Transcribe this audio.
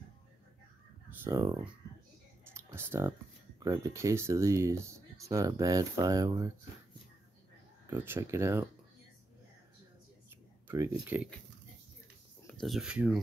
So I stopped, grabbed a case of these. It's not a bad firework. Go check it out. It's pretty good cake. But there's a few.